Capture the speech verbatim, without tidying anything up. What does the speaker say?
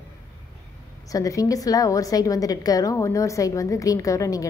So அந்த ஃபிங்கர்ஸில் ஒரு side வந்து ரெட் கலரும் இன்னொரு சைடு வந்து க்ரீன் கலரும் நீங்கள்.